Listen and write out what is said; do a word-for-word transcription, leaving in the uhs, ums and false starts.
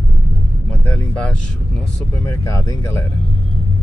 Vamos até ali embaixo no supermercado, hein, galera?